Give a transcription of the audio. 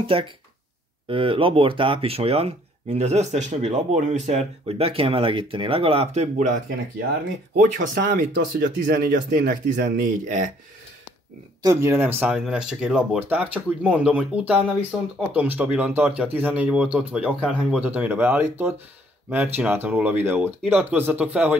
Tek labortáp is olyan, mint az összes többi laborműszer, hogy be kell melegíteni, legalább több órát kell neki járni, hogyha számít az, hogy a 14 az tényleg 14-e. Többnyire nem számít, mert ez csak egy labortáp, csak úgy mondom, hogy utána viszont atomstabilan tartja a 14 voltot, vagy akárhány voltot, amire beállított, mert csináltam róla videót. Iratkozzatok fel, hogy